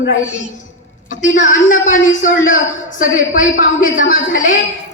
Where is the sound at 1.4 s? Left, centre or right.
Left.